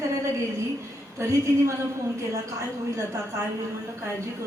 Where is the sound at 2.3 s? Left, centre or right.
Right.